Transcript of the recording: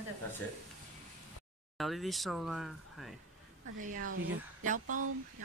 That's it. 有呢啲須啦，係。我哋有 bomb。